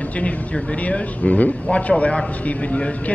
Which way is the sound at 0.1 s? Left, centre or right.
Left.